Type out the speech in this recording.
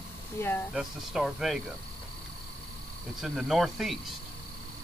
Yeah. That's the star Vega. It's in the northeast.